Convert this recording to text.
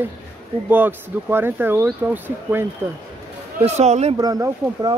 O box do 48 ao 50. Pessoal, lembrando, ao comprar,